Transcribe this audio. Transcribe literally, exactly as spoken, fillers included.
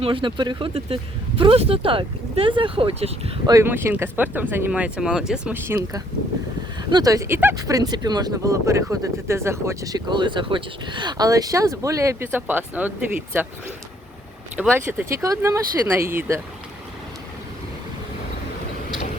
Можна переходити просто так, де захочеш. Ой, мужчинка спортом займається, молодець мужчинка. Ну, то есть, і так, в принципі, можна було переходити де захочеш і коли захочеш. Але зараз більш безпечно. От дивіться. Бачите, тільки одна машина їде.